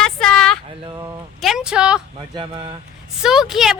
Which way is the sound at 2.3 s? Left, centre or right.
Right.